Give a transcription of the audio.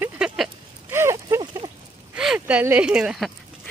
Tak boleh lah.